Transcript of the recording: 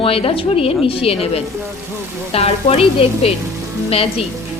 ময়দা ছড়িয়ে মিশিয়ে নেবেন। তারপরেই দেখবেন ম্যাজিক।